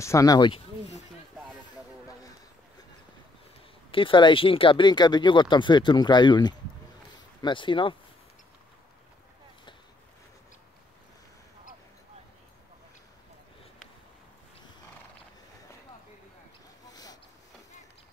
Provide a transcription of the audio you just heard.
Aztán nehogy. Kifele is inkább, hogy nyugodtan föl tudunk rá ülni. Messina.